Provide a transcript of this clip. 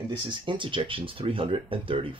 And this is Interjections 334.